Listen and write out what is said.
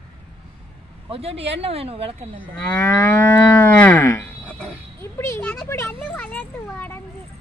கொஞ்சோண்டு எண்ணெய் வேணும், விளக்கெண்ணெய். இப்படி இப்படி வளர்த்து உடஞ்சு.